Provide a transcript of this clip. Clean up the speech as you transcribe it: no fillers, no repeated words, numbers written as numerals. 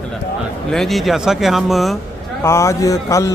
लें जी, जैसा कि हम आज कल।